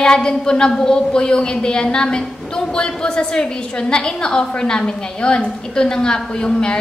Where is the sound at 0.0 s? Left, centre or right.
Centre.